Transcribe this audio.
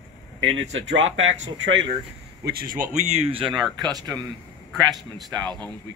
And it's a drop axle trailer, which is what we use in our custom Craftsman style homes. We